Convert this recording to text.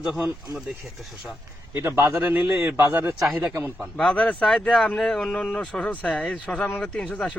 যখন আমরা দেখি একটা শসা, এটা বাজারে নিলে এর বাজারের চাহিদা কেমন পান? বাজারে চাহিদা আপনি অন্য অন্য শসা চাই, এই শসা মনে 300-400।